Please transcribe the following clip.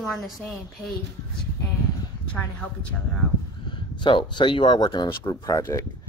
On the same page and trying to help each other out. So, say you are working on this group project.